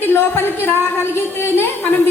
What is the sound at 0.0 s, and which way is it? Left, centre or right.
A woman's voice, left.